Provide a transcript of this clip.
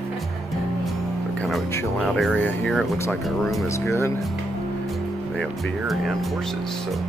So kind of a chill out area here. It looks like our room is good. They have beer and horses, so.